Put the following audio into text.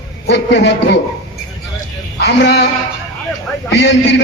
ঐক্যবদ্ধ। আমরা বিএনপির।